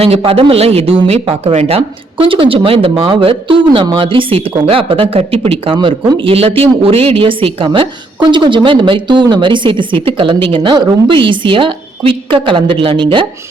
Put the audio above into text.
இங்கே பதமெல்லாம் எதுவுமே பார்க்க வேண்டாம். கொஞ்சம் கொஞ்சமாக இந்த மாவை தூவுன மாதிரி சேர்த்துக்கோங்க. அப்பதான் கட்டி பிடிக்காம இருக்கும். எல்லாத்தையும் ஒரே அடியாக சேர்க்காம கொஞ்சம் கொஞ்சமாக இந்த மாதிரி தூவுன மாதிரி சேர்த்து சேர்த்து கலந்தீங்கன்னா ரொம்ப ஈஸியாக குவிக்காக கலந்துடலாம். நீங்கள்.